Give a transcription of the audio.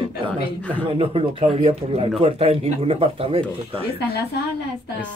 Total. No cabría por la puerta de ningún apartamento. Total. Y está en la sala, está.